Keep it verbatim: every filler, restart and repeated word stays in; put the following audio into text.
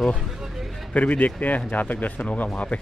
तो फिर भी देखते हैं जहाँ तक दर्शन होगा वहाँ पे।